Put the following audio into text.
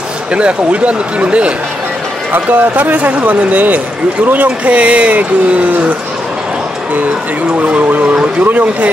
옛날 약간 올드한 느낌인데 아까 다른 회사에서도 봤는데 요런 형태의 요런 형태.